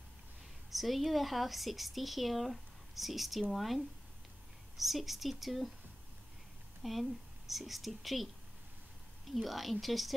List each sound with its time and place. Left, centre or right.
0.7 s speech: centre
6.8 s speech: centre
9.3 s speech: centre